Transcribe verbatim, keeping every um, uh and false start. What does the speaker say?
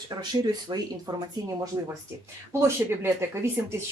Розширює свої інформаційні можливості. Площа бібліотеки вісім тисяч.